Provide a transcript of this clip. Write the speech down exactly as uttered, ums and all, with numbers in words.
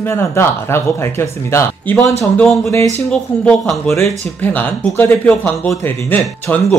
한다 라고 밝혔습니다. 이번 정동원 군의 신곡 홍보 광고를 집행한 국가대표 광고 대리는 전국